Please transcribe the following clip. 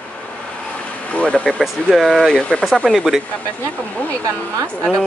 Oh, ada pepes juga ya. Pepes apa nih, Bude? Pepesnya kembung ikan emas, ada.